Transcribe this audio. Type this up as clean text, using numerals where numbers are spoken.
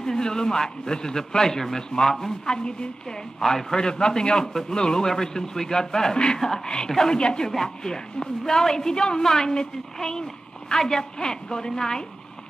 This is Lulu Martin. This is a pleasure, Miss Martin. How do you do, sir? I've heard of nothing else but Lulu ever since we got back. Come and get your wrap, dear. Well, if you don't mind, Mrs. Payne, I just can't go tonight.